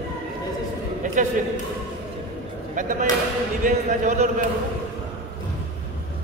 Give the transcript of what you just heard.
యశస్విని. పెద్దమ్మాయి నీదేం ఎవరితో పోయావు?